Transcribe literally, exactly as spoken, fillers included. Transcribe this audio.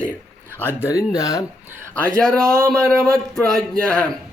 ಆದ್ದರಿಂದ ಅಜರಾಮರವತ್ ಪ್ರಾಜ್ಞ.